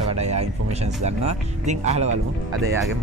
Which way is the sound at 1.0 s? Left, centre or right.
Centre.